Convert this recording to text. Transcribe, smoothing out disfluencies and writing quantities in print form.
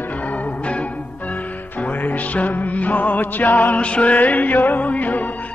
头？为什么江水悠悠？